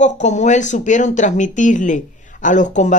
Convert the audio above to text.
Como él supieron transmitirle a los combatientes.